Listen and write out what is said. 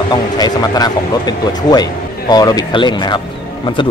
ต้องใช้สมรรถนะของรถเป็นตัวช่วย พอเราบิดคันเร่งนะครับ มันสะดุด